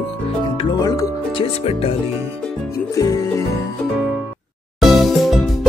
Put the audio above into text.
ఇంట్లో వాళ్ళకు చేసి పెట్టాలి, ఇంతే.